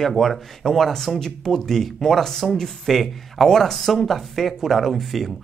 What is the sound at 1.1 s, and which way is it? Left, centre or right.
Speech, centre.